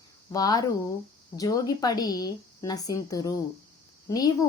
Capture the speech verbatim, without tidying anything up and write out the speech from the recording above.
వారు జోగిపడి నశింతురు. నీవు.